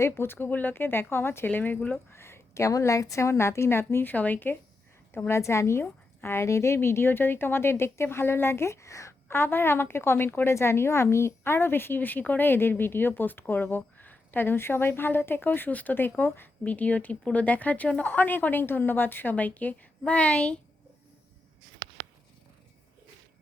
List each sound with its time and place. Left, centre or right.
0.0 s speech: left
2.1 s speech: left
5.3 s speech: left; by 20.6 s centre